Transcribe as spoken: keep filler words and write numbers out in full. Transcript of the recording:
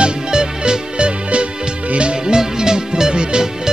El último profeta.